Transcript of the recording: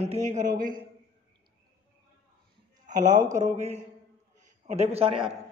Continue करोगे, allow करोगे, और देखो सारे आप।